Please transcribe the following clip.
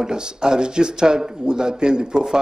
Are registered with paying the proper.